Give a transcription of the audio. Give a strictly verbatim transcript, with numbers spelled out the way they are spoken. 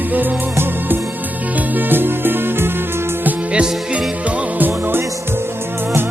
Escrito no está.